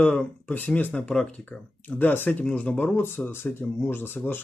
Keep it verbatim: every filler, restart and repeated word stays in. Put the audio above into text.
Повсеместная практика. Да, с этим нужно бороться, с этим можно соглашаться.